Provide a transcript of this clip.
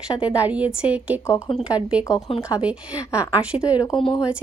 একসাথে দাঁড়িয়েছে, কেক কখন কাটবে কখন খাবে। আরশি তো এরকমও হয়েছে।